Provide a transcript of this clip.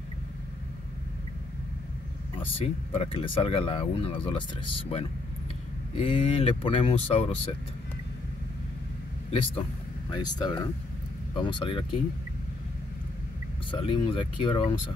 Así, para que le salga la 1, las 2, las 3. Bueno, y le ponemos Autoset. Listo, ahí está, ¿verdad? Vamos a salir aquí. Salimos de aquí, ahora vamos a